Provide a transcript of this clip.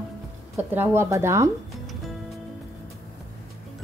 कतरा हुआ बादाम।